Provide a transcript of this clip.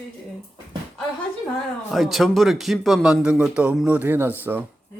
아, 하지 마요. 아니, 전번에 김밥 만든 것도 업로드 해놨어.